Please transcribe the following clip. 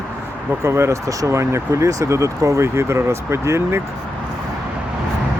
Бокове розташування куліси, додатковий гідророзподільник.